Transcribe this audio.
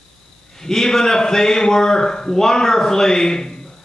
Even if they were wonderfully